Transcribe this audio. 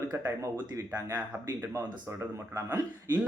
வலுக்கட்டாயமா ஊத்தி விட்டாங்க அப்படின்ற மாதிரி வந்து சொல்றது மட்டும் இல்லாம,